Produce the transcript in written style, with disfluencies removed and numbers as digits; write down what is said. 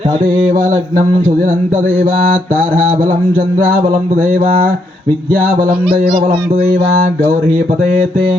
తదేవ లగ్నం సుదినం తదేవ తారాబలం చంద్రాబలం తదేవ విద్యాబలం దైవబలం తదేవ గౌరీపతే.